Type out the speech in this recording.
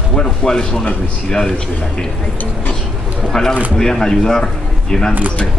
Bueno, cuáles son las necesidades de la gente. Entonces, ojalá me pudieran ayudar llenando esta encuesta.